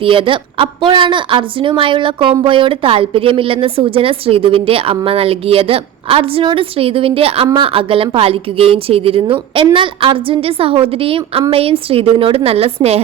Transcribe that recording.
അപ്പോഴാണ് അർജുനുമായുള്ള കോംബോയോട് താല്പര്യമില്ലെന്ന സൂചന ശ്രീതുവിന്റെ അമ്മ നൽകിയത്. അർജുനോട് ശ്രീതുവിന്റെ അമ്മ അകലം പാലിക്കുകയും ചെയ്തിരുന്നു. എന്നാൽ അർജുന്റെ സഹോദരിയും അമ്മയും ശ്രീതുവിനോട് നല്ല സ്നേഹ.